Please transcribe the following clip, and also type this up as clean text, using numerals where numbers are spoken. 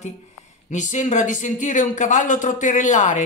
Mi sembra di sentire un cavallo trotterellare.